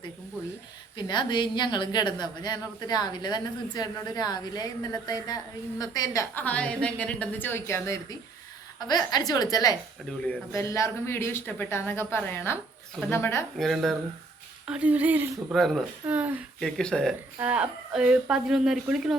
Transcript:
പോയി. പിന്നെ അത് കഴിഞ്ഞ് ഞങ്ങളും കിടന്നു. അപ്പൊ ഞാൻ ഓർത്ത് രാവിലെ തന്നെ സുനിച്ചേട്ടനോട് രാവിലെ ഇന്നലത്തെ ഇന്നത്തെ എന്റെ ഇതെങ്ങനെ ഉണ്ടെന്ന് ചോദിക്കാന്ന് കരുതി. അപ്പൊ അടിച്ചു പൊളിച്ചല്ലേ? അടിപൊളിയായിരുന്നു. അപ്പൊ എല്ലാവർക്കും വീഡിയോ ഇഷ്ടപ്പെട്ടാന്നൊക്കെ പറയണം. അപ്പൊ നമ്മുടെ എങ്ങനെ ഉണ്ടായിരുന്നു? അടിപൊളിയായിരുന്നു. സൂപ്പറായിരുന്നു. കേക്ക് ഇഷ്ടമായ? 11:30 കുളിക്കണോ?